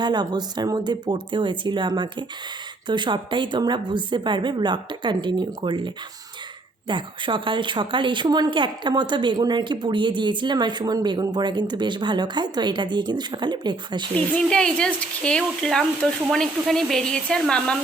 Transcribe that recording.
অবস্থার মধ্যে পড়তে হয়েছিল আমাকে। তো সবটাই তোমরা বুঝতে পারবে ব্লগটা কন্টিনিউ করলে। দেখো সকাল সকাল এই সুমনকে একটা মতো বেগুন আর কি পুড়িয়ে দিয়েছিলাম, আর সুমন বেগুন পোড়া কিন্তু বেশ ভালো খায়, তো এটা দিয়ে কিন্তু সকালে ব্রেকফাস্ট। টিফিনটা এই জাস্ট খেয়ে উঠলাম। তো সুমন একটুখানি বেরিয়েছে আর মামাম।